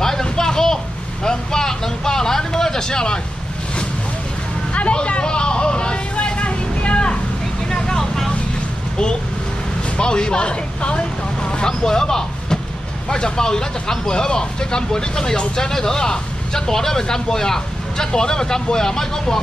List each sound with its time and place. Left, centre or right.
0.0 s a sound: centre
1.2 s vehicle: centre
4.7 s vehicle: left
7.7 s vehicle: centre
9.9 s speech: left